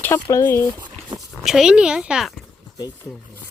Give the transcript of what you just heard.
Chấp lời. Chơi nè sao? Bé tu.